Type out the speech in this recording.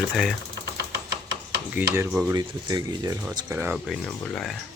થાય. ગીઝર બગડ્યું હતું તે ગીઝર હોજ કરાવવા ભાઈને બોલાયા.